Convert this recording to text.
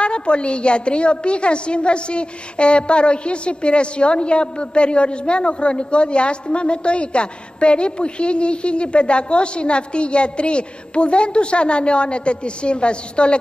Πάρα πολλοί γιατροί οι οποίοι είχαν σύμβαση παροχής υπηρεσιών για περιορισμένο χρονικό διάστημα με το ΙΚΑ. Περίπου 1.000 ή 1.500 είναι αυτοί οι γιατροί που δεν τους ανανεώνεται τη σύμβαση στο